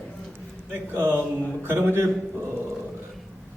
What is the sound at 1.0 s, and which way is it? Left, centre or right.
A man's voice, right.